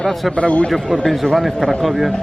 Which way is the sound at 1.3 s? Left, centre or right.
Centre.